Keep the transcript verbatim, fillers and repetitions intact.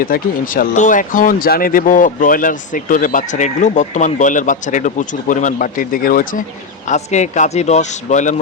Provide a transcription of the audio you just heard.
থাকি ইনশাল্লাহ। তো এখন জানিয়ে দেব ব্রয়লার সেক্টরের বাচ্চা রেটগুলো। বর্তমান ব্রয়লার বাচ্চা রেটও প্রচুর পরিমাণ বাড়তির দিকে রয়েছে। আজকে কাজী রস ব্রয়লার।